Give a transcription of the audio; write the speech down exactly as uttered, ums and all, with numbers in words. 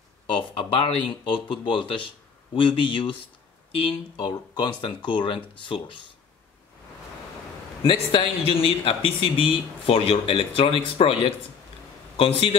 of a varying output voltage will be used in our constant current source. Next time you need a P C B for your electronics project, consider